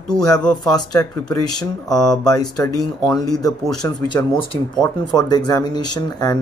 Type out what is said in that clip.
To have a fast track preparation by studying only the portions which are most important for the examination and